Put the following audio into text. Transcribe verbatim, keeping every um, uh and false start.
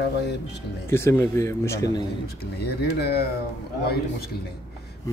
ये मुश्किल नहीं। किसी में भी मुश्किल नहीं है। मुश्किल नहीं, ये रेड वाइट मुश्किल नहीं।